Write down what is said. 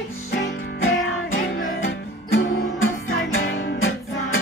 Schickt der Himmel, du musst ein Engel sein.